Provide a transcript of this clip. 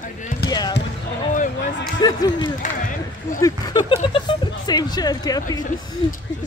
I did? Yeah. Oh, it was. Alright. Same shit, can't be.